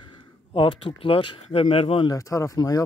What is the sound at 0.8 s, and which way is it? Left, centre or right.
Speech, left.